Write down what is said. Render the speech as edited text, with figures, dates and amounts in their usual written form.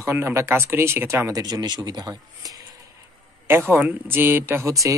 আমরা কাজ করি সেক্ষেত্রে আমাদের জন্য সুবিধা হয়। এখন যেটা হচ্ছে,